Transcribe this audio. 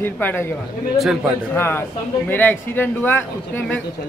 शीलपाड़ा के बाद। शीलपाड़ा। हाँ, मेरा एक्सीडेंट हुआ, उसमें मैं।